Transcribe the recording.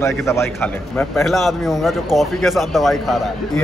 रहा है कि दवाई खा ले। मैं पहला आदमी होऊंगा जो कॉफी के साथ दवाई खा रहा है।